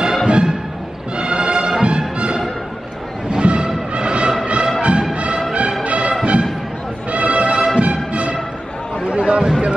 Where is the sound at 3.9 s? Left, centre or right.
Right.